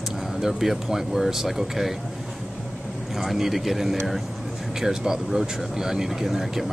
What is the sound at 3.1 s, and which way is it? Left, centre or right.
Speech, centre.